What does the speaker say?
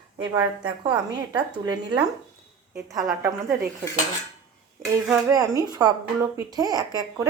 এবার দেখো আমি এটা তুলে নিলাম, এই থালাটার মধ্যে রেখে দেবো। এইভাবে আমি সবগুলো পিঠে এক এক করে।